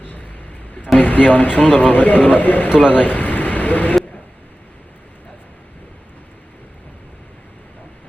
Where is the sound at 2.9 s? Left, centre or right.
Left.